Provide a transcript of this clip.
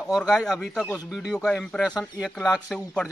और गाइस अभी तक उस वीडियो का इम्प्रेशन 1 लाख से ऊपर।